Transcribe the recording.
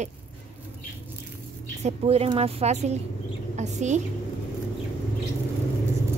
Se pudren más fácil así.